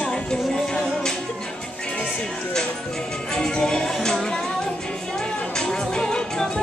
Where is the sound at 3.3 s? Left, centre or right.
Centre.